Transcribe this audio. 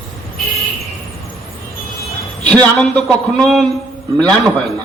সে আনন্দ কখনো ম্লান হয় না।